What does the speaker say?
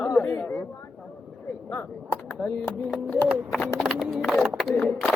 കൽബിന്റെ തീരത്ത്.